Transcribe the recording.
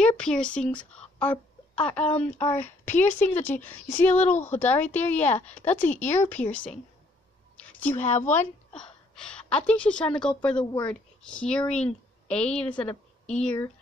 Ear piercings are piercings that you see a little dot right there? Yeah, that's an ear piercing. Do you have one? I think she's trying to go for the word hearing aid instead of ear.